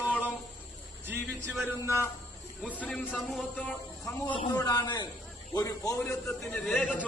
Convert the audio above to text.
ജീവിച്ചു വരുന്ന മുസ്ലിം സമൂഹത്തോടാണ് ഒരു പൗരത്വത്തിന് രേഖ.